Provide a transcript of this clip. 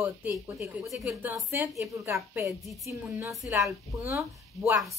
Kote ke l te ansent epi l ka pèdi timoun nan si l al pran bwason.